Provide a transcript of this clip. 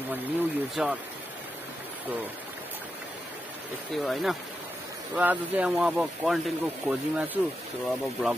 म new user. So यस्तै हो होइन। सो आज चाहिँ म अब कन्टेन्टको खोजीमा छु। सो अब भ्लग।